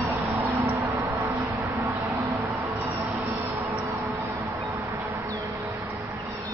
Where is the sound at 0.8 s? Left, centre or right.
Right.